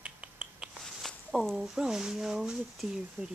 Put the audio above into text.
Oh, Romeo, let's do your hoodie.